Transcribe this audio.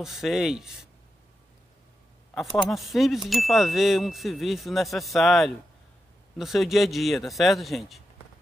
Vocês a forma simples de fazer um serviço necessário no seu dia a dia, tá certo, gente?